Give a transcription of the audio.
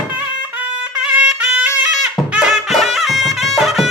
(no speech)